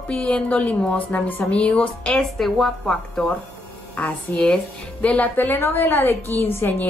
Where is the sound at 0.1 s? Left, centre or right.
Left.